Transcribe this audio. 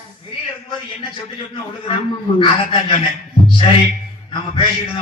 வெளியில இருக்கும்போது என்ன சொட்டு சொட்டுன்னு ஒழுகுதான். ஆமாமாங்க. அதைத்தான் சொன்னேன். சரி, நம்ம பேசிக்கிட்டு.